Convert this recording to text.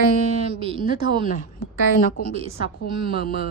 Cây bị nứt hôm này, một cây nó cũng bị sọc hôm mờ mờ.